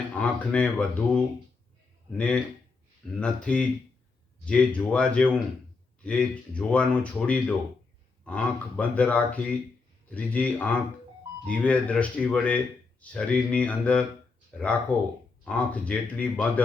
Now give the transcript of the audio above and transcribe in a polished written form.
આંખને વધુ ને નથી જે જોવા જેવું તે જોવાનું છોડી દો. આંખ બંધ રાખી ત્રીજી આંખ દિવ્ય દ્રષ્ટિ વડે શરીરની અંદર રાખો. આંખ જેટલી બંધ.